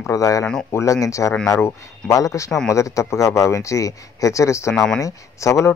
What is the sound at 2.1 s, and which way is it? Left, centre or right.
Speech, left.